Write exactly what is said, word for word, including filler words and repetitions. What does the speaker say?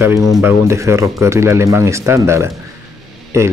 Cabe en un vagón de ferrocarril alemán estándar. El